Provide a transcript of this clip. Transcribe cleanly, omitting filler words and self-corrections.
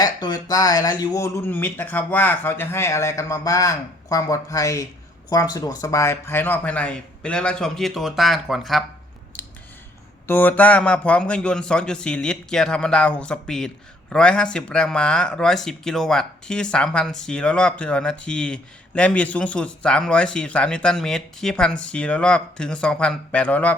และ Toyota Hilux Revo รุ่น Mid นะครับว่าเขาจะให้อะไรกันมาบ้าง ความปลอดภัย ความสะดวกสบายภายนอกภายใน ไปเลือกรับชมที่ Toyota ก่อนครับ โตโยต้ามาพร้อมเครื่องยนต์ 2.4 ลิตร เกียร์ธรรมดา 6 สปีด 150 แรงม้า 110 กิโลวัตต์ ที่ 3,400 รอบต่อนาที แรงบิดสูงสุด 343 นิวตันเมตร ที่ 1,400 รอบถึง 2,800 รอบ